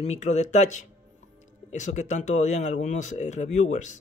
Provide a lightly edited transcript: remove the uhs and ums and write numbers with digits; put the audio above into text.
Micro detalle, eso que tanto odian algunos reviewers.